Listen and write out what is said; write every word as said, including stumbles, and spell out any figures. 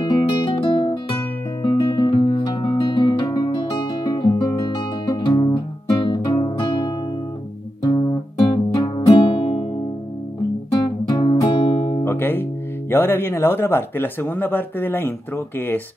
¿Ok? Y ahora viene la otra parte, la segunda parte de la intro, que es